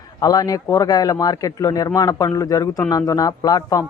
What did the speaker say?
అలానే కూరగాయల మార్కెట్లో నిర్మాణ పనులు జరుగుతున్నందున ప్లాట్ఫామ్.